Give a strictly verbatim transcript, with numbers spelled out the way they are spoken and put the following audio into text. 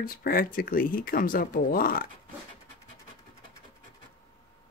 Practically. He comes up a lot.